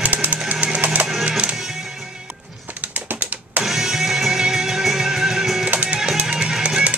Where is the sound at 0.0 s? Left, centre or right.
Right.